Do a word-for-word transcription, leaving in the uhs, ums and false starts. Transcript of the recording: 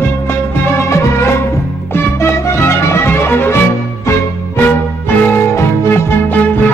(no speech)